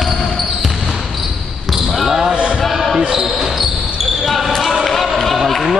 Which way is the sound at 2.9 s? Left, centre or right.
Right.